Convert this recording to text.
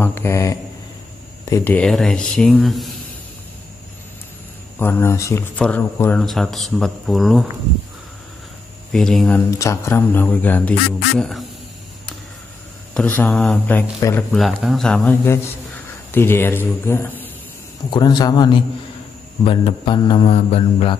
Pakai TDR Racing warna silver ukuran 140, piringan cakram udah gue ganti juga. Terus sama pelek belakang sama guys, TDR juga, ukuran sama nih, ban depan sama ban belakang.